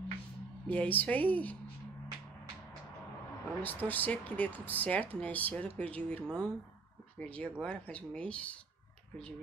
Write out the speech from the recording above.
E é isso aí. Vamos torcer que dê tudo certo, né? Esse ano eu perdi o irmão, perdi agora, faz um mês que perdi o